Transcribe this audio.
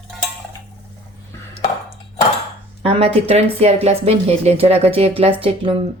આમાંથી 3-4 ગ્લાસ બનીએ એટલે જરાક હજી એક ગ્લાસ જેટલું.